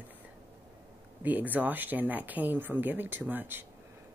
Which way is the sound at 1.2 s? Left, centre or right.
Right.